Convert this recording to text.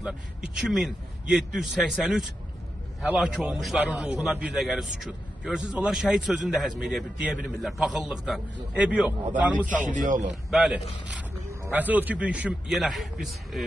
2783 həlak olmuşların ruhuna bir dəqiqəlik sükut. Görürsünüz, onlar şəhid sözünü də həzm eləyə deyə bilmirlər paxıllıqdan. Eybi yox, canımız sağ olsun. Olur. Bəli. Əsas odur ki, bugünkü yenə biz.